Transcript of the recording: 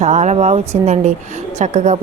చాలా బాగా వచ్చిందండి. చక్కగా.